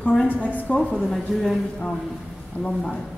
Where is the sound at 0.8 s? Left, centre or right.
Centre.